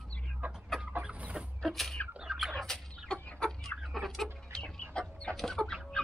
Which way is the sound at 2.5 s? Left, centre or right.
Centre.